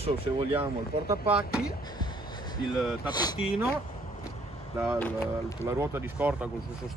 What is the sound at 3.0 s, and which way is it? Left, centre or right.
Speech, centre.